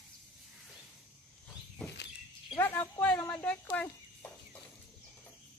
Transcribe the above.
พี่พัดเอากล้วยลงมาด้วยกล้วย